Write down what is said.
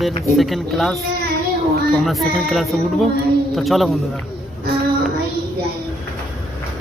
Second class, তো আমরা second ক্লাসে উঠবো। তো চলো বন্ধুরা।